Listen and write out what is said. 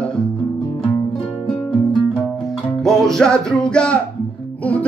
Možda druga.